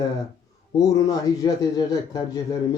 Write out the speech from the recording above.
Uğruna hicret edecek tercihlerimiz.